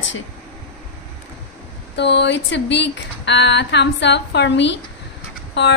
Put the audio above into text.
তো it's a big thumbs up for me for.